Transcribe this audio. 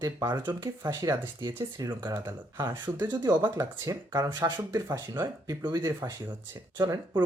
12 জনকে ফাঁসির আদেশ দিয়েছে শ্রীলঙ্কার আদালত। হ্যাঁ, শুনতে যদি অবাক লাগছে, কারণ শাসকদের ফাঁসি নয়, বিপ্লবীদের ফাঁসি হচ্ছে। চলেন পুরো